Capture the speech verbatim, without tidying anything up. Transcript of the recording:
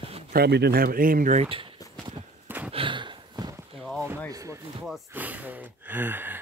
Probably didn't have it aimed right. They're all nice looking clusters, hey.